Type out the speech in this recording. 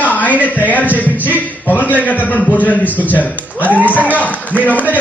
ఆయనే తయారు చేపించి పవన్ కళ్యాణ్ గారి తరఫున భోజనాన్ని తీసుకొచ్చారు. అది నిజంగా నేను ఒకటే.